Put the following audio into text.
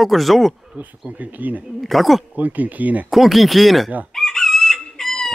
Kako se zovu? To su konkinkine. Kako? Konkinkine. Konkinkine? Ja.